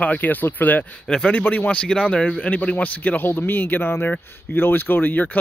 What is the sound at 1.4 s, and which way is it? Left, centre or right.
A man's voice, left.